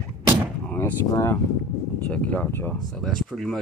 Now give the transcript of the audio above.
On Instagram. Check it out, y'all. So that's pretty much.